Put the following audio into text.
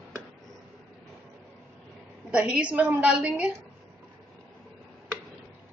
दही इसमें हम डाल देंगे।